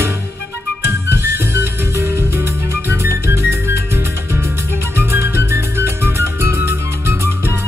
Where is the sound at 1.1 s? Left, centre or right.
Right.